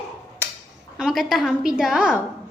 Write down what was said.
আমাকে একটা হাম্পি দাও।